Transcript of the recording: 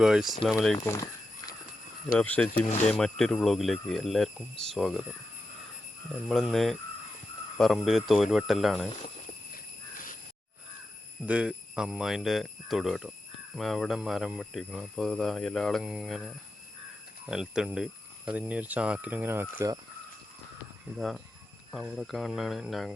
അസ്സലാമു അലൈക്കും. ജിമിന്റെ മറ്റൊരു വ്ളോഗിലേക്ക് എല്ലാവർക്കും സ്വാഗതം. നമ്മളിന്ന് പറമ്പിൽ തോൽ വെട്ടലാണ്. ഇത് അമ്മായിന്റെ തൊടു കേട്ടോ. അവിടെ മരം വെട്ടിക്കണം. അപ്പോൾ അതാ ഇലകളിങ്ങനെ നിലത്തുണ്ട്. അതിനെ ഒരു ചാക്കിലിങ്ങനെ ആക്കുക. ഇതാ അവിടെ കാണുന്നതാണ്.